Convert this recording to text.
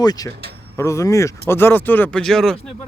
Хоче. Розумієш? От зараз теж печеру. Не.